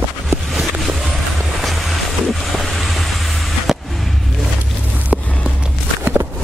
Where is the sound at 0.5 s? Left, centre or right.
Centre.